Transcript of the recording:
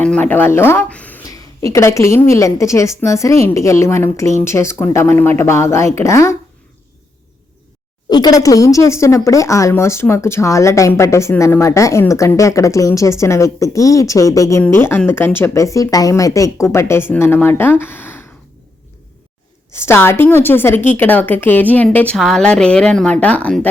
అనమాట వాళ్ళు. ఇక్కడ క్లీన్ వీళ్ళు ఎంత చేస్తున్నా సరే ఇంటికి వెళ్ళి మనం క్లీన్ చేసుకుంటాం అనమాట బాగా. ఇక్కడ క్లీన్ చేస్తున్నప్పుడే ఆల్మోస్ట్ మాకు చాలా టైం పట్టేసింది అనమాట. ఎందుకంటే అక్కడ క్లీన్ చేస్తున్న వ్యక్తికి చేయి తెగింది, అందుకని చెప్పేసి టైం అయితే ఎక్కువ పట్టేసింది అనమాట. స్టార్టింగ్ వచ్చేసరికి ఇక్కడ 1 కేజీ అంటే చాలా రేర్ అనమాట. అంత.